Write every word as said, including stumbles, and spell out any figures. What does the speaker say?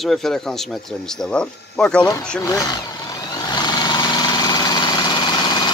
Ve frekans metremiz de var. Bakalım şimdi.